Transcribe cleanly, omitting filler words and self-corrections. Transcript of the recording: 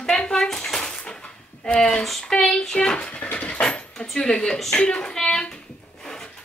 Pampers. Een speentje. Natuurlijk de Sudocreme.